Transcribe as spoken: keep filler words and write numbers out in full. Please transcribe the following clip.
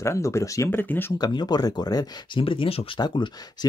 Pero siempre tienes un camino por recorrer, siempre tienes obstáculos, siempre.